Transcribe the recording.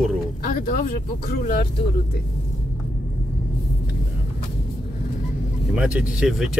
Ach dobrze, po królu Arturu ty. I macie dzisiaj wycieczkę.